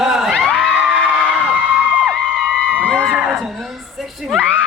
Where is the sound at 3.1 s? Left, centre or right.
Centre.